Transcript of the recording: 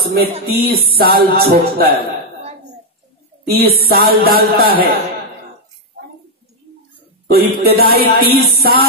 में 30 साल झोंकता है, 30 साल डालता है। तो इब्तिदाई 30 साल।